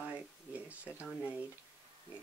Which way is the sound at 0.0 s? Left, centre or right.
Centre.